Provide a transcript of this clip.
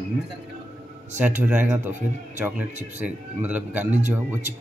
Set हो जाएगा तो फिर चॉकलेट चिप से मतलब गार्निश जो है वो चिप।